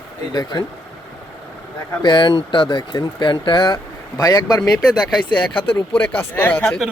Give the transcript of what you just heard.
দেখেন প্যান্টটা, দেখেন প্যান্টটা ভাই একবার মেপে দেখাইছে, এক হাতের উপরে কাজ করা আছে।